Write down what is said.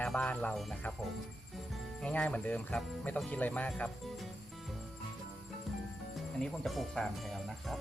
น้าบ้านเรานะครับผม ง่ายๆเหมือนเดิมครับ ไม่ต้องคิดอะไรมากครับ อันนี้ผมจะปลูก3แถวนะครับ